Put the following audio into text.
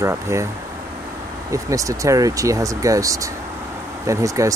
Up here. If Mr. Terauchi has a ghost, then his ghost